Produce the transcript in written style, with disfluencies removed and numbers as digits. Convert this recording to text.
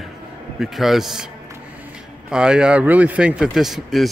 Because I really think that this is